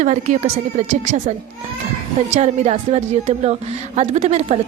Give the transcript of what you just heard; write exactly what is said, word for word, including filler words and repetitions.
వారికి యొక్క శని ప్రత్యక్ష సంచారం మీ రాశి వారి జీవితంలో అద్భుతమైన ఫలితాలు.